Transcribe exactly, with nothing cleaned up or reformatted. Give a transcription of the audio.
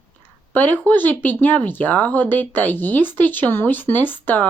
Перехожий підняв ягоди та їсти чомусь не став.